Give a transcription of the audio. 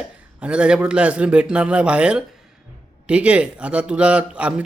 आणि त्याच्यापुढे तुला आईस्क्रीम भेटणार नाही बाहेर. ठीक आहे, आता तुला आम्ही.